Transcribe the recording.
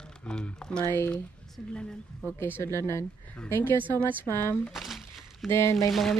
May Sudlanan. Okay, sudlanan. Thank you so much, ma'am. Then may mga